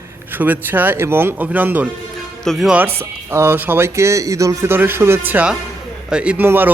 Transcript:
শুভেচ্ছা এবং অভিনন্দন। তো ভিউয়ার্স, সবাইকে ঈদ উল ফিতরের শুভেচ্ছা, ঈদ মোবারক।